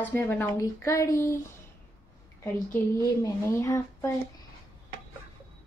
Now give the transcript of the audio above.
आज मैं बनाऊंगी कढ़ी। कढ़ी के लिए मैंने यहाँ पर।